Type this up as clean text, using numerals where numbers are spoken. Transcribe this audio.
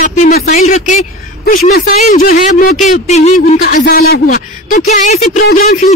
अपने मसाइल रखे, कुछ मसाइल जो है मौके पे ही उनका अजाला हुआ। तो क्या ऐसे प्रोग्राम?